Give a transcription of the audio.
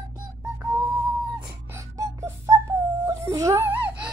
Thank you for.